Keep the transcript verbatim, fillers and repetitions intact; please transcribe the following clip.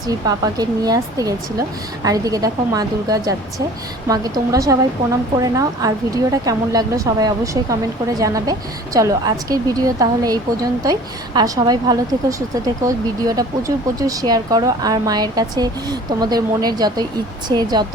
পাপাকে নিয়ে আসতে গেছিলো। আর এদিকে দেখো মা দুর্গা যাচ্ছে। মাকে তোমরা সবাই প্রণাম করে নাও। আর ভিডিওটা কেমন লাগলো সবাই অবশ্যই কমেন্ট করে জানাবে। চলো আজকের ভিডিও তাহলে এই পর্যন্তই। আর সবাই ভালো থেকো, সুস্থ থেকো। ভিডিওটা প্রচুর প্রচুর শেয়ার করো। আর মায়ের কাছে তোমাদের মনের যত ইচ্ছে যত।